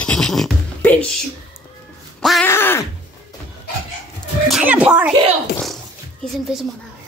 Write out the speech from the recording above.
Bitch. Teleport. Kill. He's invisible now.